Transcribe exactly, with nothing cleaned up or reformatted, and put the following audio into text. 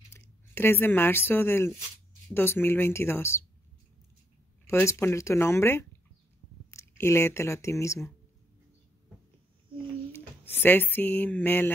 tres de marzo del dos mil veintidós. Puedes poner tu nombre y léetelo a ti mismo. Ceci Mela.